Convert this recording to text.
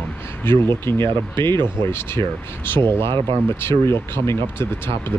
You're looking at a beta hoist here. So a lot of our material coming up to the top of the